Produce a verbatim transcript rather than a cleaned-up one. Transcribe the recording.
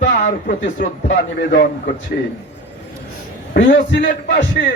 তার প্রতি শ্রদ্ধা নিবেদন করছি। প্রিয় সিলেটবাসী।